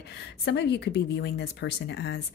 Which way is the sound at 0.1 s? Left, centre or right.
Left.